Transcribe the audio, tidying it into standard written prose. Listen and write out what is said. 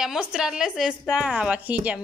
Voy a mostrarles esta vajilla.